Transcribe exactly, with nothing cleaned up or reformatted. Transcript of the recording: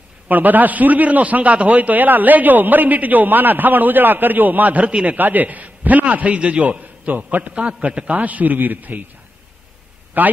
પણ બધા સુરવીરનો સંગાત હોય તો એલા લેજો, મરી મીટજો, માના ધાવણ ઉજળા કરજો, માં ધરતીને કાજે ફેના થઈ જજો, તો કટકા કટકા સુરવીર થઈ જાય.